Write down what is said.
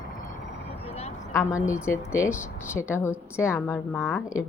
আমার নিজের দেশ, সেটা হচ্ছে আমার মা।